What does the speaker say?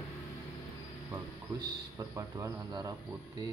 Bagus perpaduan antara putih.